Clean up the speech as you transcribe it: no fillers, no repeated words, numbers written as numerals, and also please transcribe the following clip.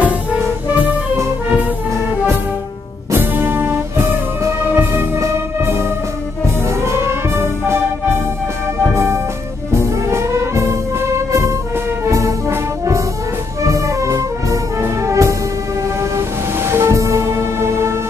(no speech)